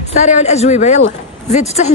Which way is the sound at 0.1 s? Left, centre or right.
Centre.